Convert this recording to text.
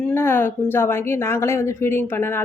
சின்ன குஞ்சாக வாங்கி நாங்களே வந்து ஃபீடிங் பண்ணனால.